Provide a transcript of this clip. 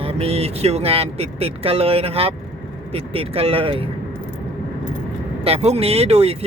มีคิวงานติดๆกันเลยนะครับ ติดๆกันเลย แต่พรุ่งนี้ดูอีกที